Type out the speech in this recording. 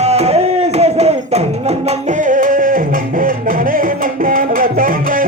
தன்னே நன்னே நானே நன்னாம்.